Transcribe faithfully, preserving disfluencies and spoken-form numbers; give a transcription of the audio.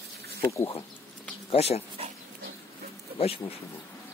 Спокуха. Кася, бач машину?